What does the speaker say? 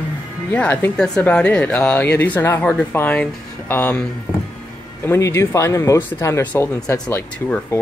Yeah, I think that's about it. Yeah, these are not hard to find. And when you do find them, most of the time they're sold in sets of like 2 or 4.